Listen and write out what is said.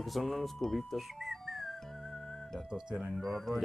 Son unos cubitos. Ya todos tienen gorro.